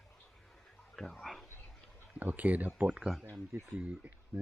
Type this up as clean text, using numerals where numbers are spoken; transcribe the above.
ก็โอเค เดี๋ยวปลดก่อนแต้มที่สี่